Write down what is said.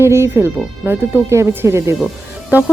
মেরেই ফেলবো, নয়তো তোকে আমি ছেড়ে দেবো। তখন।